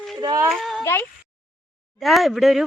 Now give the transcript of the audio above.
ഇതാ ഇവിടെ ഒരു